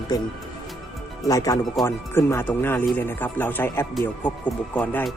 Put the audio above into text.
เป็น รายการอุปกรณ์ขึ้นมาตรงหน้านี้เลยนะครับ เราใช้แอปเดียวควบคุมอุปกรณ์ได้